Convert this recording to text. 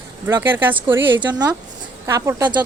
ব্লকের কাজ করি, এই জন্য কাপড়টা যত।